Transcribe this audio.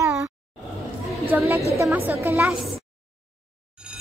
Jomlah kita masuk kelas.